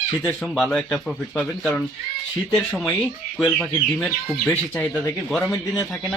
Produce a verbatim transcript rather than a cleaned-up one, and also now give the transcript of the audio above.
শীতের সময় ভালো একটা প্রফিট পাবেন, কারণ শীতের সময়ই কোয়েল পাখির ডিমের খুব বেশি চাহিদা থাকে, গরমের দিনে থাকে না।